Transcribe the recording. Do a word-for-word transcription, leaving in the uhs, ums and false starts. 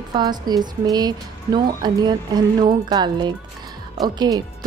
Breakfast जिसमें no onion and no garlic. Okay.